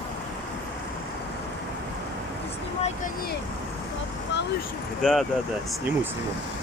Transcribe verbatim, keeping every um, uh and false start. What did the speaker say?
Не снимай коней, повыше. Да, да, да, сниму, сниму.